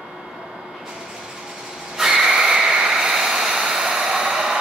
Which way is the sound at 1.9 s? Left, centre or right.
Centre.